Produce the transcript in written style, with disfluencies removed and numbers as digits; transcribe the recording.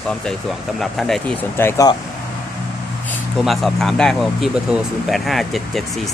พร้อมใส่ส่วงสำหรับท่านใดที่สนใจก็ โทรมาสอบถามได้ครับผมที่เบอร์โทร 085774